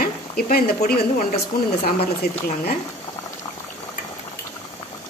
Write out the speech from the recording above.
இப்போ இந்த பொடி வந்து 1.5 ஸ்பூன் இந்த சாம்பாரில் சேர்த்துக்கலாங்க.